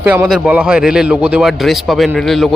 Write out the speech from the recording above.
আমাদের বলা হয় রেলের লোগো দেওয়া ড্রেস পাবেন, রেলের লোগো।